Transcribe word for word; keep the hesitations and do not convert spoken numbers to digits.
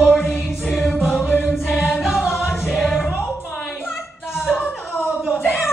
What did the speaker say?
Forty-two balloons and a lawn chair. Oh my What the? Son of a...